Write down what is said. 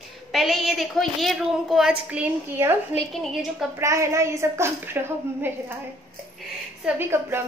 पहले ये देखो, ये रूम को आज क्लीन किया, लेकिन ये जो कपड़ा है ना, ये सब कपड़ा मेरा है, सभी कपड़ा।